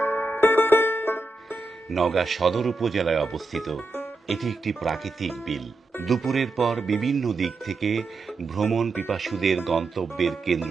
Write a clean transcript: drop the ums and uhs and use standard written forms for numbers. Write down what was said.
নওগাঁ সদর উপজেলায় অবস্থিত। এটি একটি প্রাকৃতিক বিল। দুপুরের পর বিভিন্ন দিক থেকে ভ্রমণ পিপাসুদের গন্তব্যের কেন্দ্র।